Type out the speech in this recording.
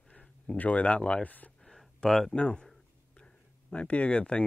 Enjoy that life. But no, might be a good thing.